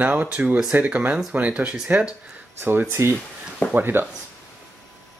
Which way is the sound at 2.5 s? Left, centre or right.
Right.